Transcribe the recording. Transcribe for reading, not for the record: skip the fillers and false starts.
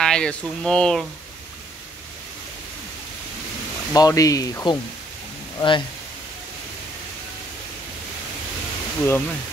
Hai cái sumo body khủng. Đây. Bướm này.